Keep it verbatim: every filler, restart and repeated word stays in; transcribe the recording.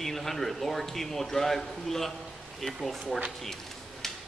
Hundred Lower Kimo Drive, Kula, April fourteenth.